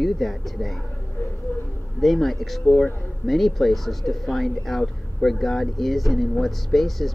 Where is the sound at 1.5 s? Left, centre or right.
Left.